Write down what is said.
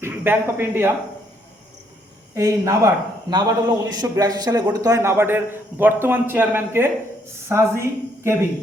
Bank of India. এই নাবার্ড হলো 1982 সালে গঠিত হয়। নাবার্ডের বর্তমান চেয়ারম্যানকে সাজি কেবি।